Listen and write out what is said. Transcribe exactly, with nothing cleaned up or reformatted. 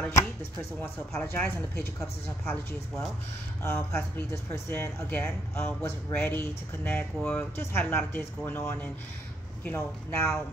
This person wants to apologize, and the Page of Cups is an apology as well. Uh, possibly this person, again, uh, wasn't ready to connect or just had a lot of things going on, and, you know, now.